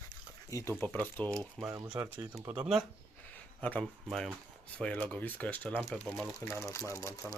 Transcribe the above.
I tu po prostu mają żarcie i tym podobne. A tam mają swoje logowisko, jeszcze lampę, bo maluchy na noc mają włączone.